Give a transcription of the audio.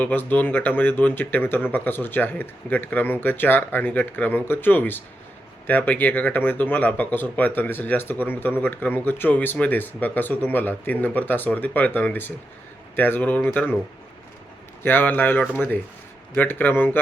जवळपास दोन गटामध्ये दोन चिठ्ठ्या मित्रांनो बकासूरच्या आहेत, गट क्रमांक 4 आणि गट क्रमांक 24. त्यापैकी एका गटामध्ये तुम्हाला बकासूर पळताना दिसेल. जास्त करून मित्रांनो, गट क्रमांक 24मध्येच बकासूर तुम्हाला 3 नंबर तासावरती पळताना दिसेल. त्याचबरोबर मित्रांनो, त्या लाईव्ह लॉटमध्ये गट क्रमांक